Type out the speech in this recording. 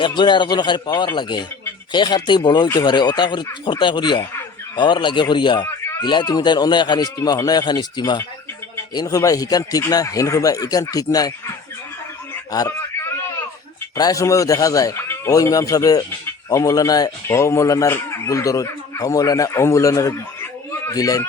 একজনে আর একজনের খালি পাওয়ার লাগে, সে খার থেকে বড় হইতে পারে, ওটা কর্তায় করিয়া পাওয়ার লাগে করিয়া দিলাই তুমি তাই অন্য এখান ইস্তিমা, হন এখান ইস্তিমা। এন কইবা হিকান ঠিক নাই, হেন কইবা ইকান ঠিক নাই। আর প্রায় সময়ও দেখা যায় ও ইমাম সাহেবে ও মৌলানায় হ মৌলানার ভুল ধরুন, হ মৌলানা ও মৌলানার গিলাইন।